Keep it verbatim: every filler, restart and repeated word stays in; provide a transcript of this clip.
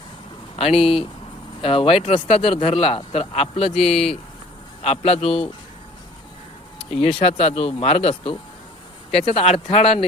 आणि अ, वाईट रस्ता जर धरला तर आपलं जे आपला जो यशाचा जो मार्ग असतो त्याच्यात अडथळा.